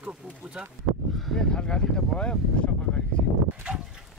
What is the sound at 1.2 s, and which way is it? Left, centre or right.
Speech, centre.